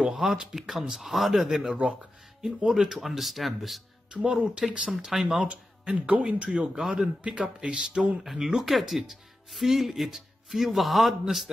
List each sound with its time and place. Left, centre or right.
0.0 s speech: centre
4.1 s speech: centre
5.5 s speech: right
6.4 s speech: right
6.8 s speech: centre
7.2 s speech: right
8.2 s speech: centre